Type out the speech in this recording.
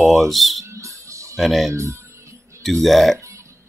Pause and then do that.